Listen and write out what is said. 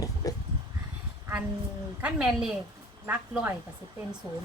อันขั้นแมนเลขหลักร้อยก็สิเป็น0